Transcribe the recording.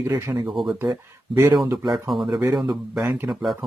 ಗೆ ಹೋಗುತ್ತೆ. ಬೇರೆ ಒಂದು ಪ್ಲಾಟ್ಫಾರ್ಮ್, ಅಂದ್ರೆ ಬೇರೆ ಒಂದು ಬ್ಯಾಂಕಿನ ಪ್ಲಾಟ್ಫಾರ್ಮ್.